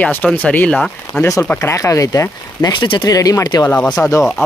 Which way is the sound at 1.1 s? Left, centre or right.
Centre.